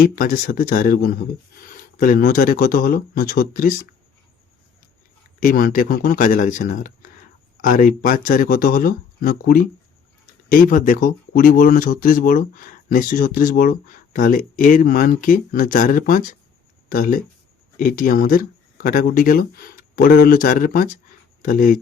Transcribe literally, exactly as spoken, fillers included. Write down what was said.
এই পাঁচের সাথে চারের গুণ হবে। তাহলে ন চারে কত হলো? না ছত্রিশ। এই মানটি এখন কোনো কাজে লাগছে না আর। আর এই পাঁচ চারে কত হলো? না কুড়ি। এইবার দেখো, কুড়ি বড় না ছত্রিশ বড়? নিশ্চয়ই ছত্রিশ বড়। তাহলে এর মানকে না চারের পাঁচ। তাহলে এটি আমাদের কাটাকুটি গেল, পরে রইল চারের পাঁচ। তাহলে এই।